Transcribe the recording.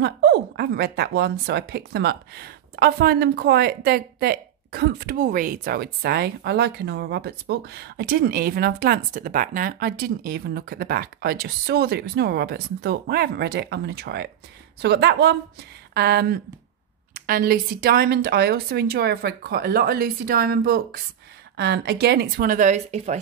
Like, oh, I haven't read that one, so I picked them up. I find them quite, they're comfortable reads, I would say. I like a Nora Roberts book. I've glanced at the back now. I didn't even look at the back. I just saw that it was Nora Roberts and thought, well, I haven't read it, I'm going to try it. So I got that one. And Lucy Diamond, I also enjoy. I've read quite a lot of Lucy Diamond books. Again, it's one of those, if I